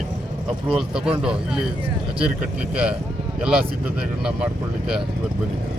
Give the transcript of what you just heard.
Approval ತಗೊಂಡು ಇಲ್ಲಿ ಕಚೇರಿ ಕಟ್ಟಲಿಕ್ಕೆ ಎಲ್ಲ ಸಿದ್ಧತೆಗಳನ್ನ ಮಾಡಿಕೊಳ್ಳಿಕ್ಕೆ ಇವತ್ತು ಬಂದಿದ್ದೇವೆ.